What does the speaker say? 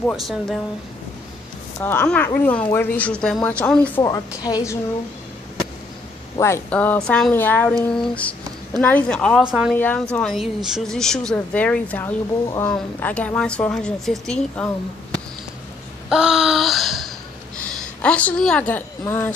Sports in them. I'm not really gonna wear these shoes that much, only for occasional, like, family outings. But not even all family outings I want to use these shoes. These shoes are very valuable. I got mine for $150. Actually, I got mine.